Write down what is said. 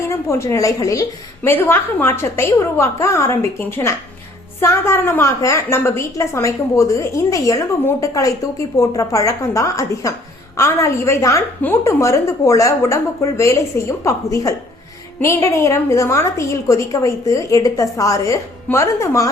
போன்ற நிலைகளில் மெதுவாக மாற்றத்தை உருவாக்க ஆரம்பிக்கின்றன. சாதாரணமாக நம்ம வீட்டில் சமைக்கும் போது இந்த எலும்பு மூட்டுக்களை தூக்கி போற்ற பழக்கம்தான் அதிகம். ஆனால் இவைதான் மூட்டு மருந்து போல உடம்புக்குள் வேலை செய்யும் பகுதிகள். நீண்ட நேரம் மிதமான தீயில் கொதிக்க வைத்து எடுத்த சாறு மருந்து.